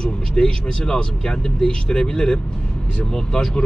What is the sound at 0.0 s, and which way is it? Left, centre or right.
A man's voice, left.